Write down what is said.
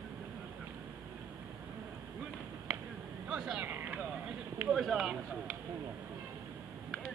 よっしゃ。よっしゃ。